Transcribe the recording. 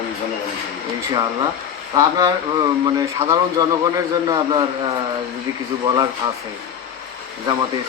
জনগণের জন্য। ইনশাআল্লাহ। তা আপনার মানে সাধারণ জনগণের জন্য আপনার যদি কিছু বলার আছে জামাতে।